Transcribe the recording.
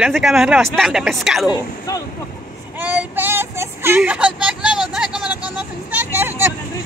Que agarra bastante pescado. El pez es el pez globo, no sé cómo lo conocen ustedes, que es el que